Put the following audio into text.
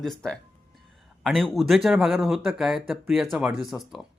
दिसत आहे. आणि उद्याच्या भागात होतं काय, त्या प्रियाचा वाढदिवस असतो.